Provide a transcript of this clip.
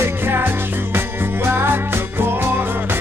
Catch you at the border.